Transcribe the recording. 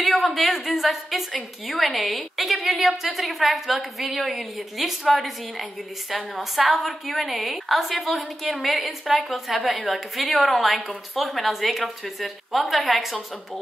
Video van deze dinsdag is een Q&A. Ik heb jullie op Twitter gevraagd welke video jullie het liefst wouden zien en jullie stemden massaal voor Q&A. Als jij volgende keer meer inspraak wilt hebben in welke video er online komt, volg mij dan zeker op Twitter, want daar ga ik soms een poll.